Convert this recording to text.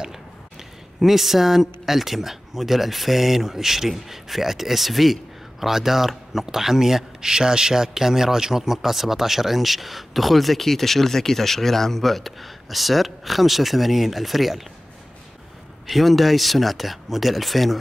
نيسان ألتيما موديل 2020 فئة SV، رادار، نقطة عمياء، شاشة، كاميرا، جنوط مقاس 17 إنش، دخول ذكي، تشغيل ذكي، تشغيل عن بعد. السعر 85 ألف ريال. هيونداي سوناتا موديل.